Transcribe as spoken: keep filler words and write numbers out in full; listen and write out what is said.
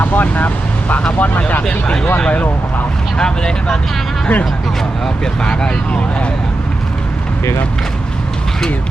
าร์บอนนะครับ ฝาคาร์บอนมาจากที่ตีอ้วนร้อยโลของเรา ข้ามไปเลยครับตอนนี้ แล้วเปลี่ยนฝาก็อีกทีนึงก็ได้ โอเคครับ ที่